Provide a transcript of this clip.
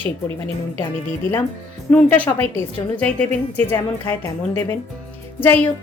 সেই পরিমাণে নুনটা আমি দিয়ে দিলাম। নুনটা সবাই টেস্ট অনুযায়ী দেবেন, যে যেমন খায় তেমন দেবেন। যাই হোক।